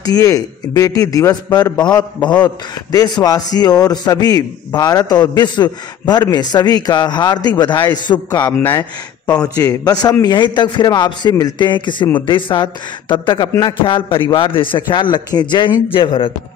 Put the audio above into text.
राष्ट्रीय बेटी दिवस पर बहुत बहुत देशवासी और सभी भारत और विश्व भर में सभी का हार्दिक बधाई, शुभकामनाएं पहुँचे। बस हम यहीं तक, फिर हम आपसे मिलते हैं किसी मुद्दे के साथ। तब तक अपना ख्याल, परिवार, देश का ख्याल रखें। जय हिंद, जय भारत।